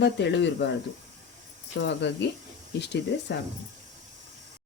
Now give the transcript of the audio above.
ತೆಳು ಇರಬಾರ್ದು. ಸೊ ಹಾಗಾಗಿ ಇಷ್ಟಿದ್ರೆ ಸಾಕು.